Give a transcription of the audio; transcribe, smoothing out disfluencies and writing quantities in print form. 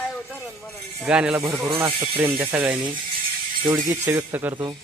गाण्याला भरभरून असं प्रेम द्या सगळ्यांनी, तेवढीच इच्छा व्यक्त करतो.